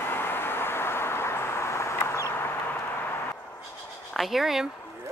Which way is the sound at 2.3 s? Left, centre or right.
Left.